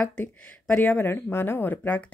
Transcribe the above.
प्राकृतिक पर्यावरण, मानव और प्राकृतिक।